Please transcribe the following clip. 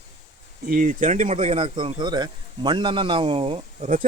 ಈ ಚರಂಡಿ ಮಾಡಿದಾಗ ಏನಾಗ್ತದೆ ಅಂತಂದರೆ ಮಣ್ಣನ್ನು ನಾವು ರಚನೆ.